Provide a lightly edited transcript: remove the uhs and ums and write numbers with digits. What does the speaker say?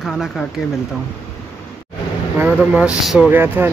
खाना खा के मिलता हूँ। मैं तो मस्त सो गया था।